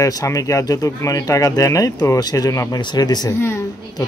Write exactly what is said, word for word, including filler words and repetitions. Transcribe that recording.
স্বামীকে আর যৌতুক মানে টাকা দেয় নাই, তো সেজন্য আপনাকে ছেড়ে দিছে। হ্যাঁ। তো।